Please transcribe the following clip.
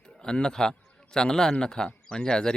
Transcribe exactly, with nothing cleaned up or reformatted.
अन्न खा, चांगलं अन्न खा, म्हणजे आजारी.